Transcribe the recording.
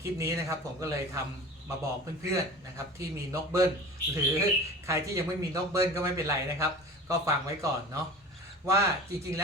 คลิปนี้นะครับผมก็เลยทำมาบอกเพื่อนๆนะครับที่มีนกเบิ้ลหรือใครที่ยังไม่มีนกเบิ้ลก็ไม่เป็นไรนะครับ ก็ฟังไว้ก่อนเนาะ ว่าจริงๆแล้ว